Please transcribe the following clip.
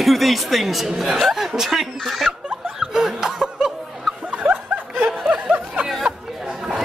Do these things. Drink.